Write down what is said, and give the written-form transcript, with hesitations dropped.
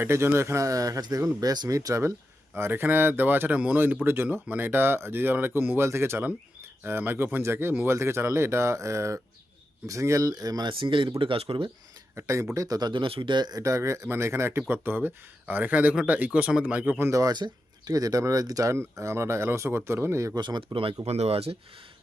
এটার জন্য এখানে আছে দেখুন base mid treble. আর এখানে দেওয়া আছে একটা মোনো ইনপুটের জন্য, মানে এটা যদি আপনারা কেউ মোবাইল থেকে চালান, মাইক্রোফোন যাকে মোবাইল থেকে চালালে এটা সিঙ্গেল, মানে সিঙ্গেল ইনপুটে কাজ করবে, একটা ইনপুটে। তো তার জন্য সুইচটা এটাকে মানে এখানে অ্যাক্টিভ করতে হবে। আর এখানে দেখুন একটা ইকো সমেত মাইক্রোফোন দেওয়া আছে, ঠিক আছে। এটা আপনারা যদি চান আপনারা অ্যালাউন্সও করতে পারবেন। এই ইকো সমেত পুরো মাইক্রোফোন দেওয়া আছে।